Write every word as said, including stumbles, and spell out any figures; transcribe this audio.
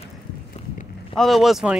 Although it was funny.